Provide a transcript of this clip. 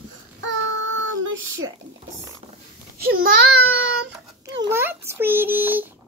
I'm sure this. Hey, Mom! What, sweetie?